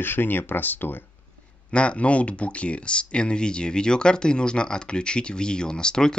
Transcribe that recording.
Решение простое. На ноутбуке с NVIDIA видеокартой нужно отключить в ее настройках.